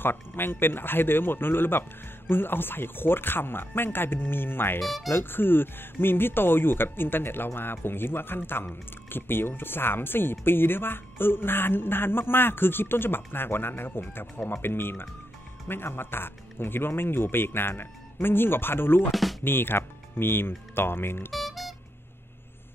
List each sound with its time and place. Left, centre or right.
0.0 s speech: left
4.8 s speech: centre
5.1 s speech: left
21.3 s music: centre